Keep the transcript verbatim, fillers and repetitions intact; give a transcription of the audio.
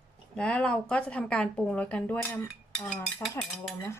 และเราก็จะทำการปรุงรสกันด้วยน้ำซอสหอยนางรมนะคะ